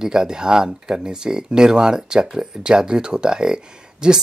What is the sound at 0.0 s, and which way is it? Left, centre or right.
Speech, centre.